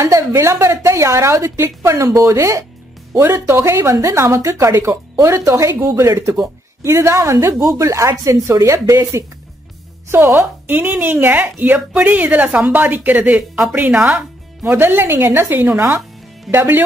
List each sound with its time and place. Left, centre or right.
0.0 s a woman's voice: right
10.0 s speech: right